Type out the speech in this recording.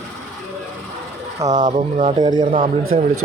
അപ്പം നാട്ടുകാർ ചേർന്ന് ആംബുലൻസിനെ വിളിച്ചു.